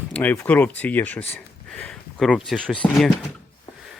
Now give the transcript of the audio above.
В коробці є щось. В коробці щось є.